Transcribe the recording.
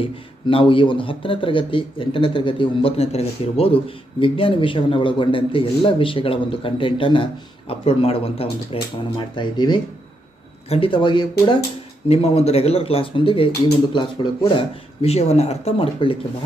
ನಾವು ಈ ಒಂದು 10ನೇ ತರಗತಿ, 8ನೇ ತರಗತಿ, 9ನೇ ತರಗತಿ ಇರ್ಬೋದು, ವಿಜ್ಞಾನ ವಿಷಯವನ್ನು ಒಳಗೊಂಡಂತೆ ಎಲ್ಲ ವಿಷಯಗಳ ಒಂದು ಕಂಟೆಂಟನ್ನು ಅಪ್ಲೋಡ್ ಮಾಡುವಂಥ ಒಂದು ಪ್ರಯತ್ನವನ್ನು ಮಾಡ್ತಾ ಇದ್ದೀವಿ. ಖಂಡಿತವಾಗಿಯೂ ಕೂಡ ನಿಮ್ಮ ಒಂದು ರೆಗ್ಯುಲರ್ ಕ್ಲಾಸ್ನೊಂದಿಗೆ ಈ ಒಂದು ಕ್ಲಾಸ್ಗಳು ಕೂಡ ವಿಷಯವನ್ನು ಅರ್ಥ ಮಾಡಿಕೊಳ್ಳಿಕ್ಕೆ ಬಹಳ.